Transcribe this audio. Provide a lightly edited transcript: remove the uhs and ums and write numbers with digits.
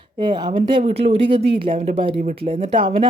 അവന്റെ വീട്ടിൽ ഒരു ഗതിയില്ല, അവന്റെ ഭാര്യ വീട്ടിൽ. എന്നിട്ട് അവനെ.